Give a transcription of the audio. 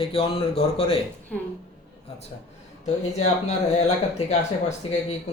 কি অন্যের ঘর করে? হ্যাঁ। আচ্ছা, তো এই যে আপনার এলাকার থেকে আশেপাশ থেকে কি?